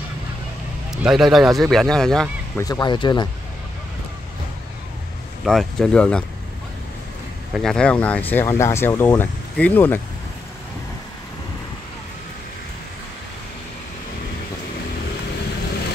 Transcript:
Đây đây đây là dưới biển nhá nhá. Mình sẽ quay ở trên này. Đây, trên đường này. Cả nhà thấy không này, xe Honda, xe ô tô này, kín luôn này.